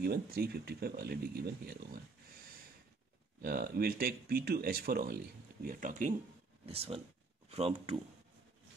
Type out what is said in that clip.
Given 355 already given here over. We will take P2H4 only. We are talking this one from 2.